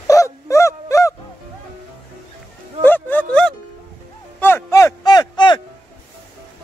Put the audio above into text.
Oi, oi, oi, oi.